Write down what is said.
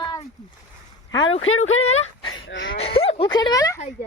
હાલ ઉખેડ, ઉખેડ વેલા, ઉખેડ વેલા.